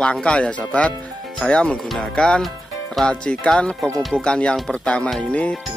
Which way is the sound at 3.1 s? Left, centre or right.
Centre.